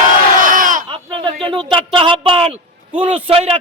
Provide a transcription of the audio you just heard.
আপনাদের জন্য উদাত্ত আহ্বান, কোন।